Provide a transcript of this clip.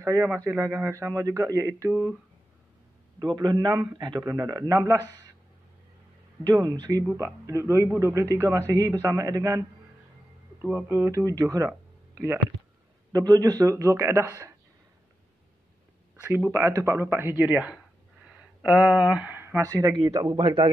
Saya masih lagi sama juga, iaitu 26, 26, 16 Jun 2023 Masihi bersamaan dengan 27 tak? Ya. 27 Zulkaidah 1444 Hijriah. Masih lagi tak berubah tarikh.